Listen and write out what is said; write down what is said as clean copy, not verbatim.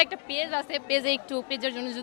একটা পেজ আছে, পেজে একটু পেজের জন্য।